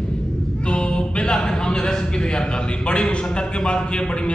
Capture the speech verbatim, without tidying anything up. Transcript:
तो बिल आखिर हमने रेसिपी तैयार कर ली, बड़ी मुशक्क़त के बाद किया, बड़ी।